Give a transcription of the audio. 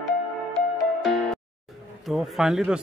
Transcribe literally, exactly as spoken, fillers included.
तो फाइनली दोस्तों।